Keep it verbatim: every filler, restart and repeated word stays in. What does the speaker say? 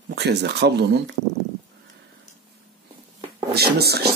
Bu kez de kablonun dışını sıkıştıracağız.